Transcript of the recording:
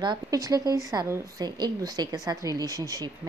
पिछले कई सालों से एक दूसरे के साथ रिलेशनशिप में।